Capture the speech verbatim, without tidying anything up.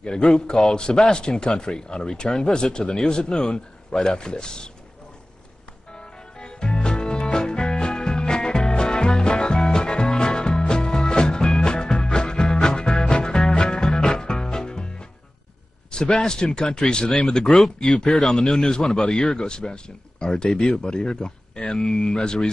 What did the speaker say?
Get a group called Sebastian Country on a return visit to the News at Noon right after this. Sebastian Country is the name of the group. You appeared on the Noon News One about a year ago, Sebastian. Our debut about a year ago. And as a result,